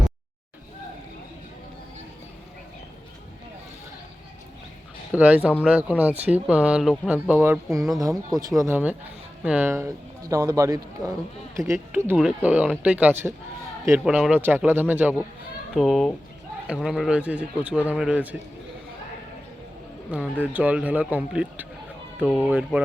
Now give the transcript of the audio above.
তো গাইজ, আমরা এখন আছি লোকনাথ বাবার পুণ্যধাম কচুয়া ধামে, যেটা আমাদের বাড়ির থেকে একটু দূরে, তবে অনেকটাই কাছে। তো এরপর আমরা চাকলা ধামে যাব। তো এখন আমরা রয়েছি যে কচুয়া ধামে রয়েছি। আমাদের জল ঢালা কমপ্লিট। তো এরপর।